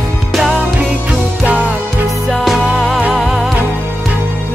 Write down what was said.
Tapi ku tak usah.